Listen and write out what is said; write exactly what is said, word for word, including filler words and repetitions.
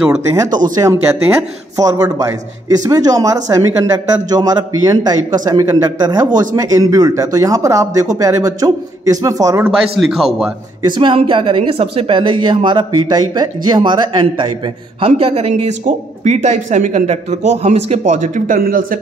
जोड़ते हैं तो उसे हम कहते हैं फॉरवर्ड बायस। इसमें जो हमारा सेमीकंडक्टर, जो हमारा पीएन टाइप का सेमीकंडक्टर है वो इसमें इनबिल्ट है। तो यहाँ पर आप देखो प्यारे बच्चों, इसमें फॉरवर्ड बायस लिखा हुआ है। इसमें हम क्या करेंगे, सबसे पहले ये हमारा पी टाइप है, ये हमारा एन टाइप है। हम क्या करेंगे, इसको P type semiconductor को हम इसके पॉजिटिव टर्मिनल से